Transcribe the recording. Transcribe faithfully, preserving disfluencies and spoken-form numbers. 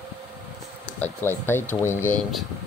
Like, like pay to win games.